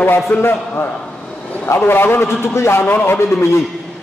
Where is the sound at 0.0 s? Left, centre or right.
Left.